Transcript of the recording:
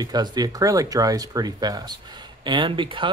Because the acrylic dries pretty fast. And because